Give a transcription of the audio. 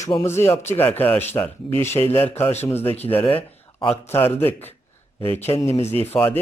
Konuşmamızı yaptık arkadaşlar. Bir şeyler karşımızdakilere aktardık. Kendimizi ifade